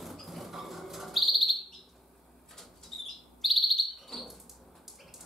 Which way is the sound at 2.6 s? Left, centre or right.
Centre.